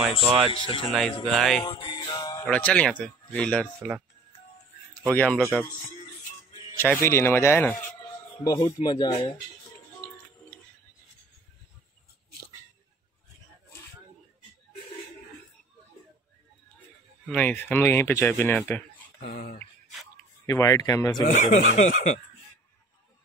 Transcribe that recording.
My God, such a nice guy. थोड़ा चल यहाँ से रीलर साला। हो गया हम लोग का चाय पी ली ना, मजा आया ना? बहुत मजा आया। नहीं, हम लोग यहीं पे चाय पीने आते हैं। हाँ। ये वाइट कैमरा से।